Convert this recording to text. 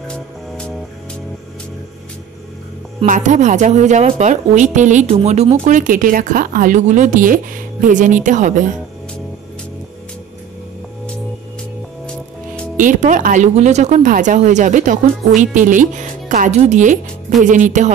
মাথা ভাজা হয়ে যাওয়ার পর ওই তেলেই ডুমো ডুমো করে কেটে রাখা আলুগুলো দিয়ে ভেজে নিতে হবে। এরপর আলুগুলো যখন ভাজা হয়ে যাবে তখন ওই তেলেই কাজু দিয়ে ভেজে নিতে হবে।